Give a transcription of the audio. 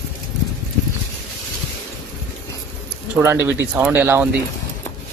చూడండి వీటి సౌండ్ ఎలా ఉంది.